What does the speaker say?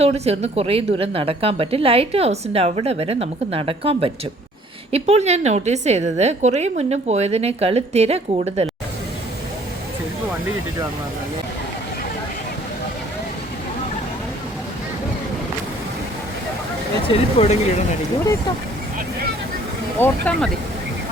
ചേർന്ന് കുറേ ദൂരം നടക്കാൻ പറ്റും. ലൈറ്റ് ഹൗസിന്റെ അവിടെ വരെ നമുക്ക് നടക്കാൻ പറ്റും. ഇപ്പോൾ ഞാൻ നോട്ടീസ് ചെയ്തത് കുറേ മുന്നേ പോയതിനേക്കാൾ തിര കൂടുതൽ. ചെരുപ്പ് വണ്ടി കിട്ടിട്ട് വന്നതല്ലേ? ഞാൻ ചെരുപ്പ് എവിടെയെങ്കിലും ഇടണം. ഇവിടെ ഇട്ടോ, ഓർത്താൽ മതി.